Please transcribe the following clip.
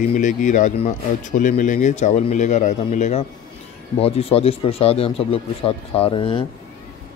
मिलेगी, राजमा छोले मिलेंगे, चावल मिलेगा, रायता मिलेगा। बहुत ही स्वादिष्ट प्रसाद है। हम सब लोग प्रसाद खा रहे हैं।